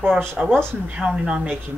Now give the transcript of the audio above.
Of course, I wasn't counting on making